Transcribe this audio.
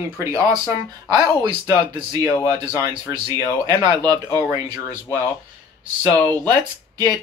Pretty awesome. I always dug the Zeo designs for Zeo, and I loved Ohranger as well. So let's get